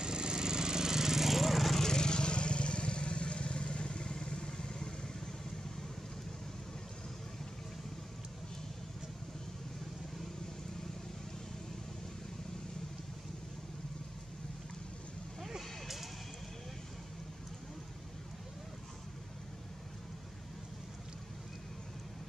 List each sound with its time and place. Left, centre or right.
0.0 s lawn mower: right; by 1.8 s centre
1.8 s vehicle: left
15.4 s vehicle: centre